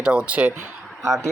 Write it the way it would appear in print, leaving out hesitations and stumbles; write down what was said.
এটা হচ্ছে।